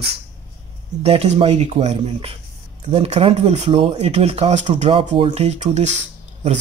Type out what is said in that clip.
That is my requirement. Then current will flow, it will cause to drop voltage to this.